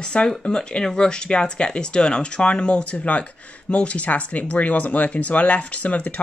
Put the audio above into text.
So much in a rush to be able to get this done. I was trying to multitask and it really wasn't working. So I left some of the